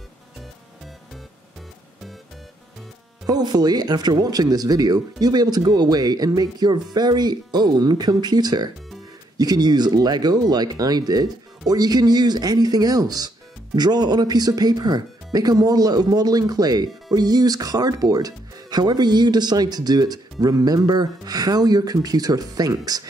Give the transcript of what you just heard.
Hopefully, after watching this video, you'll be able to go away and make your very own computer. You can use Lego like I did, or you can use anything else. Draw it on a piece of paper, make a model out of modeling clay, or use cardboard. However you decide to do it, remember how your computer thinks.